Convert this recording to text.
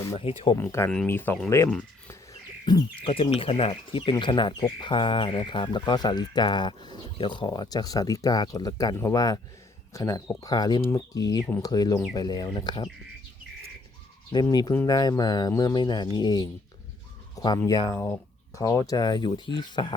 มาให้ชมกันมี2เล่ม ก็จะมีขนาดที่เป็นขนาดพกพานะครับ แล้วก็สาริกา เดี๋ยวขอจากสาริกาก่อนละกัน เพราะว่า ขนาดพกพาเล่มเมื่อกี้ผมเคยลงไปแล้วนะครับ เล่มนี้เพิ่งได้มาเมื่อไม่นานนี้เอง ความยาวเขาจะอยู่ที่